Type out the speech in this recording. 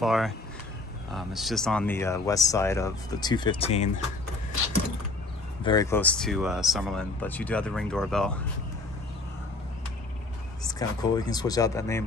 Bar. It's just on the west side of the 215, very close to Summerlin, but you do have the Ring doorbell. It's kind of cool. You can switch out that name.